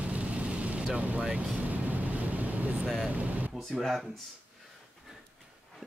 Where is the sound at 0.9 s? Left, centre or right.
Right.